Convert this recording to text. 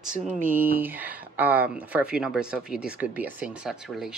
To me, for a few numbers of you, this could be a same-sex relationship.